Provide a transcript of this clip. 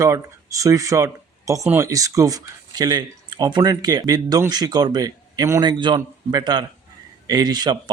Shot, sweep shot, কখনো scoop খেলে অপোনেন্টকে বিধ্বংসী করবে এমন একজন ব্যাটার এই ঋষভ।